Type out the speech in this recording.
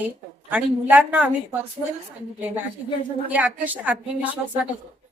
आणि मुलांना आम्ही पर्सनली सांगितलेलं आहे की अतिशय आत्मविश्वासाने.